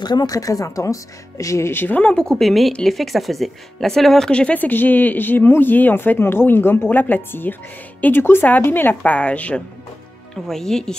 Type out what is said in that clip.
Vraiment très très intense. J'ai vraiment beaucoup aimé l'effet que ça faisait. La seule erreur que j'ai faite, c'est que j'ai mouillé en fait mon drawing gum pour l'aplatir. Et du coup, ça a abîmé la page. Vous voyez.